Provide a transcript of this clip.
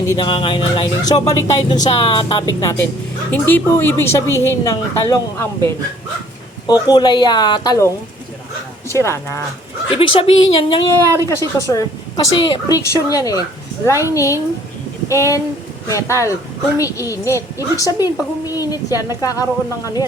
Hindi nangangain ng lining. So, balik tayo dun sa topic natin. Hindi po ibig sabihin ng talong ang bell o kulay talong, sira na. Ibig sabihin yan, nangyayari kasi ito, sir, kasi friction yan eh. Lining and metal. Umiinit. Ibig sabihin, pag umiinit yan, nagkakaroon ng ano yan,